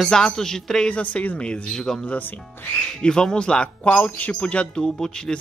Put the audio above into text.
Exatos de 3 a 6 meses, digamos assim. E vamos lá, qual tipo de adubo utilizar?